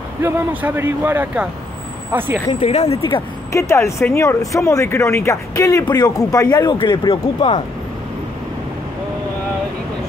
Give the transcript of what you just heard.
Lo vamos a averiguar acá. Así es, gente grande, chica. ¿Qué tal, señor? Somos de Crónica. ¿Qué le preocupa? ¿Hay algo que le preocupa?